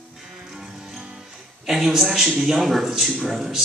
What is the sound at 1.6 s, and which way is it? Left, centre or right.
A man's voice, centre.